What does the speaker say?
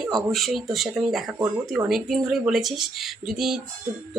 অবশ্যই তোর সাথে আমি দেখা করব। তুই অনেক দিন ধরেই বলেছিস, যদি।